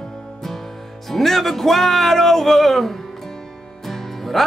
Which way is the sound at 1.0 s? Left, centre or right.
Centre.